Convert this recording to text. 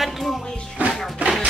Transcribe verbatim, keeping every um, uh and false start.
Always trying to run.